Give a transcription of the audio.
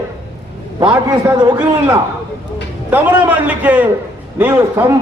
ಪಾಕಿಸ್ತಾನದ ಉಗ್ರರನ್ನ ದಮನ ಮಾಡಲಿಕ್ಕೆ ನೀವು.